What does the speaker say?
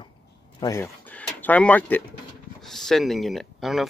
Right here. So I marked it. Sending unit. I don't know if